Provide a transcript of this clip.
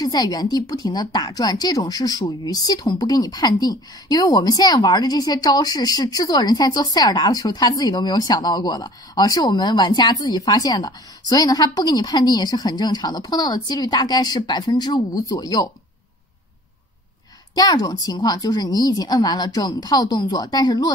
是在原地不停的打转，这种是属于系统不给你判定，因为我们现在玩的这些招式是制作人在做塞尔达的时候他自己都没有想到过的啊，是我们玩家自己发现的，所以呢，他不给你判定也是很正常的，碰到的几率大概是5%左右。第二种情况就是你已经摁完了整套动作，但是落。